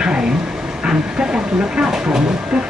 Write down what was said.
Train and step onto the platform.